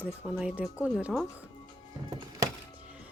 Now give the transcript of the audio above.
Вона йде в кольорах.